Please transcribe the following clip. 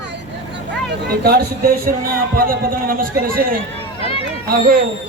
ಈ ಕಾಡಸಿದ್ದೇಶ್ವರನ ಪಾದ ಪದ ನಮಸ್ಕರಿಸಿ ಹಾಗೂ.